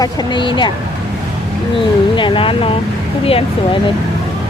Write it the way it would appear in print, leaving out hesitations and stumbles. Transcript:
ชนีเนี่ย เนี่ยร้านน้องทุเรียนสวยเลย